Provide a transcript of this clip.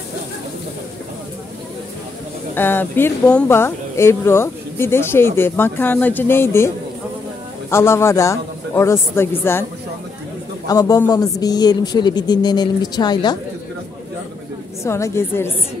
Bir bomba Ebru, bir de şeydi, makarnacı neydi? Alavara, orası da güzel. Ama bombamızı bir yiyelim, şöyle bir dinlenelim bir çayla. Sonra gezeriz.